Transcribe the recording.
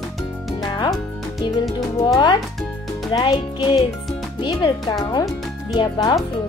Now we will do what? Right kids, we will count the above fruits.